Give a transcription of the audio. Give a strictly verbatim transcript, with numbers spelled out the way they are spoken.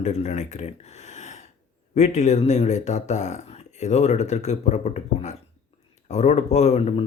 என்று நினைக்கிறேன். வீட்டிலிருந்து எங்களுடைய தாத்தா ஏதோ ஒரு இடத்திற்கு புறப்பட்டு போனார். அவரோடு போக வேண்டும்.